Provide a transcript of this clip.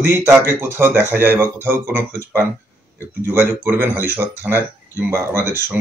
যদি তাকে কোথাও দেখা যায় বা কোথাও কোনো খোঁজ পান, একটু যোগাযোগ করবেন হালিশহর থানায় কিংবা আমাদের সঙ্গে।